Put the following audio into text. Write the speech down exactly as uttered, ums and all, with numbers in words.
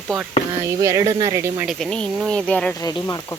Pot ಇವು ಎರಡನ್ನ ready ಮಾಡಿದ್ದೀನಿ. ಇನ್ನೂ ಇದೆರಡು ರೆಡಿ ಮಾಡ್ಕೊ.